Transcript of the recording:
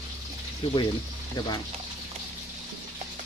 คือบ่เห็นจะบาง